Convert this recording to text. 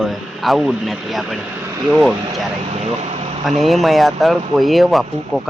હવે આવું જ નથી આપણે, એવો વિચાર આવી ગયો. અને એમાંય આ તડકો એવા ભૂકો.